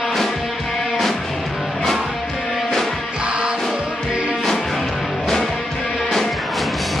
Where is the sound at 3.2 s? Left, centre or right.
Right.